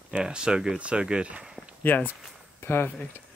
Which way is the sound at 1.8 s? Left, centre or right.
Left.